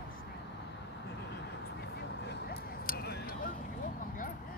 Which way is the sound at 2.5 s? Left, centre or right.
Left.